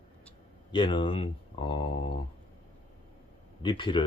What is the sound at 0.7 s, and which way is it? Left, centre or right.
Speech, centre.